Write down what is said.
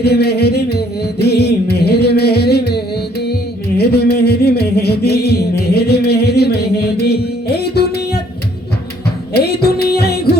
মেহেদি মেহেদি মেহেদি মেহেদি মেহেদি মেহেদি মেহেদি মেহেদি মেহেদি মেহেদি। এই দুনিয়ায়।